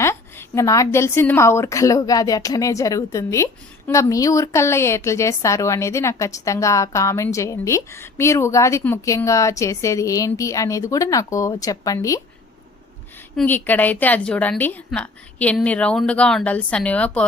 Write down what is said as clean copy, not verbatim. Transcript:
ఇంకా నాకు తెలిసింది మా ఊరికల్లా ఉగాది అట్లనే జరుగుతుంది. ఇంకా మీ ఊరికల్లా ఎట్లా చేస్తారు అనేది నాకు ఖచ్చితంగా కామెంట్ చేయండి. మీరు ఉగాదికి ముఖ్యంగా చేసేది ఏంటి అనేది కూడా నాకు చెప్పండి. ఇంక ఇక్కడైతే అది చూడండి, ఎన్ని రౌండ్గా ఉండాల్సి.